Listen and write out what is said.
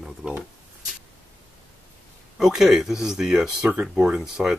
Of the bulb. Okay, this is the circuit board inside.